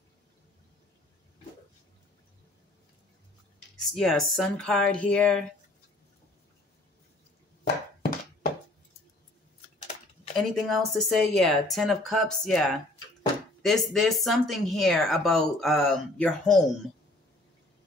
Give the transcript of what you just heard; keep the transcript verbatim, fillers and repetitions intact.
Yeah, Sun card here. Anything else to say? Yeah, Ten of Cups. Yeah. There's, there's something here about um, your home.